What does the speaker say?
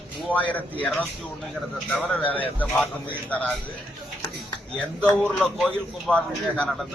3201ங்கிறத தவிர வேற எந்த மாற்றத்தையும் தராது. எந்த ஊர்ல கோயில் கும்பாபிஷேகம் நடந்த